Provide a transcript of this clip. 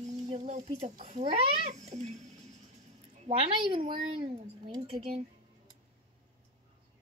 You little piece of crap. Why am I even wearing Link again?